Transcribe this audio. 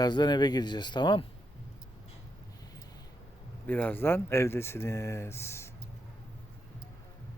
Birazdan eve gideceğiz, tamam? Birazdan evdesiniz.